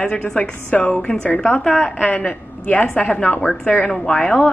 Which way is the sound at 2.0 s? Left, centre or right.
Left.